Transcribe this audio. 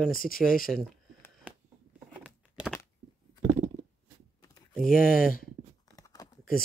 In a situation. Yeah. Because